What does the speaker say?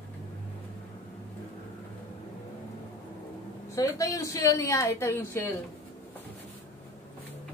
So, ito yung shell niya. Ito yung shell.